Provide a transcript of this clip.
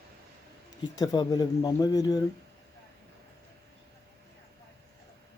İlk defa böyle bir mama veriyorum.